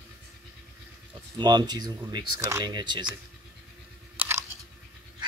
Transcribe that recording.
अब तमाम चीज़ों को मिक्स कर लेंगे अच्छे से।